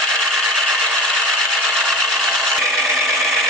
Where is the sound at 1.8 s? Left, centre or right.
Centre.